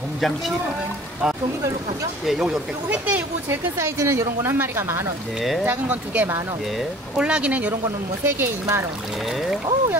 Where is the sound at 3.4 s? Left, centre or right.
Right.